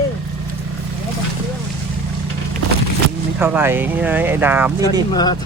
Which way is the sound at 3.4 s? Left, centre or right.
Centre.